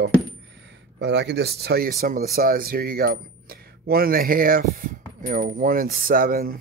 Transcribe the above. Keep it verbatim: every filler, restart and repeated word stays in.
But I can just tell you some of the sizes here. You got one and a half, you know, one and seven.